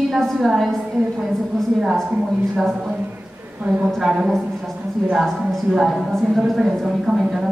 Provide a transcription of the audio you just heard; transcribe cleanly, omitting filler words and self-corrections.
Las ciudades pueden ser consideradas como islas o, por el contrario, las islas consideradas como ciudades, no haciendo referencia únicamente a la